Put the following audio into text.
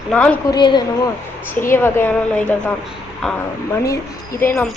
நான் கூறியது என்னவோ சிறிய வகையான நோய்கள் தான். இதை நாம்.